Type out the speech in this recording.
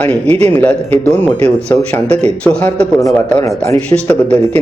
आणि ईद ए मिलाद हे दोन मोठे उत्सव शांततेत, सौहार्दपूर्ण वातावरणात आणि शिस्तबद्ध रीतीने.